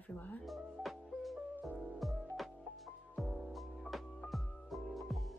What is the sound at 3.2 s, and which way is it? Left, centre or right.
Music, centre.